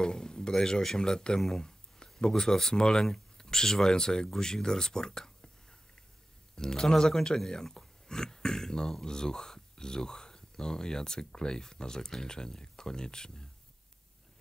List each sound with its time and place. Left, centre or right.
0.0 s speech: centre